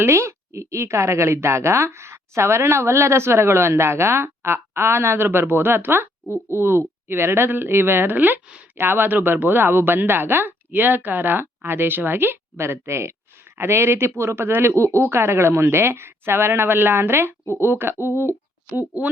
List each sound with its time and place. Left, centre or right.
0.0 s speech: right
18.8 s a woman's voice: right